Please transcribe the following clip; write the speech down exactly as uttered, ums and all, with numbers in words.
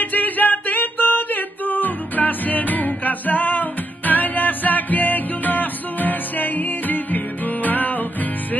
Gente já tentou de tudo pra ser um casal, mas já saquei que o nosso lance é individual.